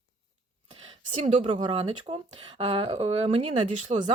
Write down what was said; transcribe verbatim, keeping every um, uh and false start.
Всім доброго раночку. Е, Мені надійшло.